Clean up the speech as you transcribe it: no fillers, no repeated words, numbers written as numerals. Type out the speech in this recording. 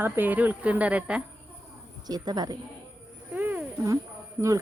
പേര് വിളിക്കണ്ട അറിയട്ടെ, ചീത്ത പറയും. ഇനി.